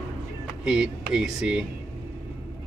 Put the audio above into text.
Heat, AC.